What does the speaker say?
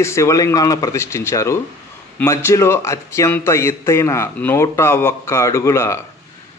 శివలింగాలను ప్రతిష్ఠించారు. మధ్యలో అత్యంత ఎత్తైన 101 అడుగుల.